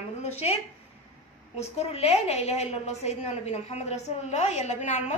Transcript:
اعملوا له share واذكروا الله، لا اله الا الله سيدنا ونبينا محمد رسول الله. يلا بينا على المطبخ.